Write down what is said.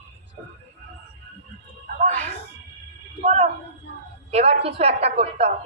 বলো। এবার কিছু একটা করতে হবে।